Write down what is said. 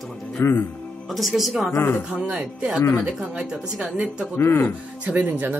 と思うんだよね。私が一生懸命頭で考えて、頭で考えて、私が練ったことを喋るんじゃな